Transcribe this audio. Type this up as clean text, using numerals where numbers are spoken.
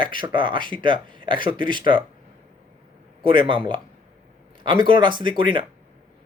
100টা, 80টা, 130টা করে মামলা। আমি কোনো রাজনীতি করি না।